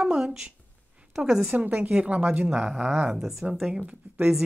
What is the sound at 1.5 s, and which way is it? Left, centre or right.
A woman's voice, right.